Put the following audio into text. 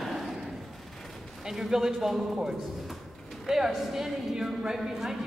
And your village vocal cords. They are standing here right behind you.